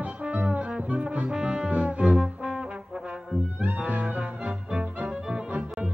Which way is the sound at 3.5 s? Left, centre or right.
Right.